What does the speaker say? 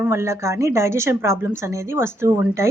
వల్ల కానీ digestion problems అనేది వస్తూ ఉంటాయి.